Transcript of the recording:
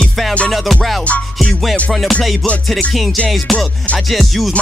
He found another route. He went from the playbook to the King James book. I just used my